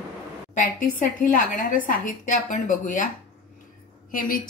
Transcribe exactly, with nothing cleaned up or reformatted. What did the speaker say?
पॅटीससाठी लागणारं साहित्य आपण बघूया. हे मी.